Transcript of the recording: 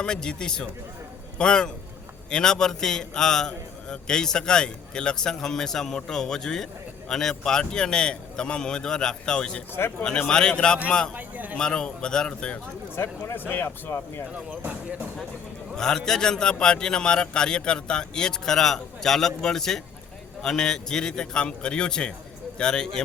અમે જીતીશું, પણ એના પરથી આ કહી શકાય કે લક્ષ્યાંક હંમેશા મોટો હોવો જોઈએ અને પાર્ટી અને તમામ ઉમેદવાર રાખતા હોય છે અને મારી ગ્રાફમાં મારો વધારો થયો છે. સાહેબ, કોને શ્રેય આપશો આપની? ભારતીય જનતા પાર્ટીના મારા કાર્યકર્તા એ જ ખરા ચાલક બળ છે અને જે રીતે કામ કર્યું છે ત્યારે.